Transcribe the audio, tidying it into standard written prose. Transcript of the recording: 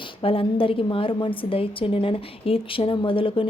వాళ్ళందరికీ మారు మనసు దయచేయండి నాయన. ఈ క్షణం మొదలుకొని.